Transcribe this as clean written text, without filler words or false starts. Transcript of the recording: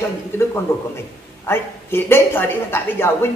Cho những cái đứa con ruột của mình. Ấy, thì đến thời điểm hiện tại bây giờ Win.